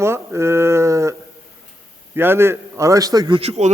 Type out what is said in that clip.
Ama yani araçta göçük.